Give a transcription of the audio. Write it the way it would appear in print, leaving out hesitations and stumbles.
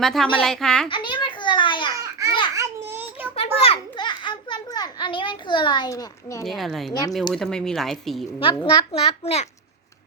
มาทำอะไรคะ อันนี้มันคืออะไรอ่ะ เนี่ย อันนี้เพื่อนเพื่อนเพื่อนเพื่อนเพื่อนอันนี้มันคืออะไรเนี่ย นี่อะไรนะมิวทำไมมีหลายสีโอ้ งับงับงับเนี่ย